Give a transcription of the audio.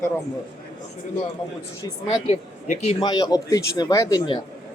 Шириною, мабуть, 6 метрів, який має оптичне ведення.